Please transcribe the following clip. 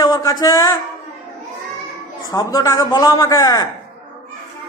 ওর কাছে? শব্দটাকে বলো আমাকে।